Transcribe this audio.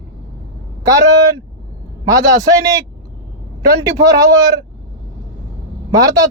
कारण माझा सैनिक 24 आवर भारतात.